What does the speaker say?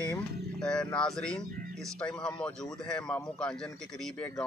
नाजरीन, इस टाइम हम मौजूद हैं मामू कांजन के करीब एक गांव।